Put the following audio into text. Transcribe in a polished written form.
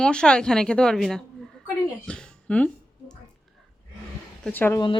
মশা এখানে খেতে পারবি না। তো চলো বন্ধু।